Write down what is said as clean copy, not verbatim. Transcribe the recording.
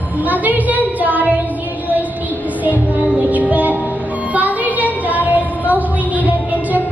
Mothers and daughters usually speak the same language, but fathers and daughters mostly need an interpreter.